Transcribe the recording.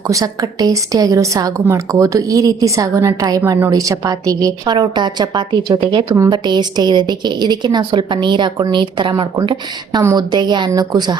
ಸಖತ್ ಟೇಸ್ಟಿಯಾಗಿರೋ ಸಾಗು ಮಾಡ್ಕೋಬೋದು. ಈ ರೀತಿ ಸಾಗುನ ಟ್ರೈ ಮಾಡಿ ನೋಡಿ. ಚಪಾತಿಗೆ, ಪರೋಟ, ಚಪಾತಿ ಜೊತೆಗೆ ತುಂಬ ಟೇಸ್ಟಿಯಾಗಿದೆ. ಇದಕ್ಕೆ ನಾವು ಸ್ವಲ್ಪ ನೀರು ಹಾಕೊಂಡು ನೀರು ಥರ ಮಾಡ್ಕೊಂಡ್ರೆ ನಾವು ಮುದ್ದೆಗೆ, ಅನ್ನಕ್ಕೂ ಸಹ.